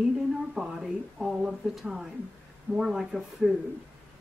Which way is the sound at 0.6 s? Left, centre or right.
Centre.